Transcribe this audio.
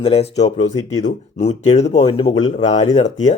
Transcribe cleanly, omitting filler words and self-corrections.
ഇന്നലെ stop loss hit ചെയ്തു. 170 point മുകളിൽ റാലി നടത്തിയ.